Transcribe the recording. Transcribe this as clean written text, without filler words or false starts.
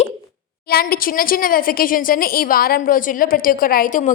ఇలాంటి చిన్న చిన్న వెరిఫికేషన్స్ అన్ని ఈ వారం రోజుల్లో ప్రతి ఒక్క రైతు.